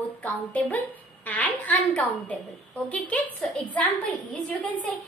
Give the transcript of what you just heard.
Both countable and uncountable. Okay kids, so example is, you can say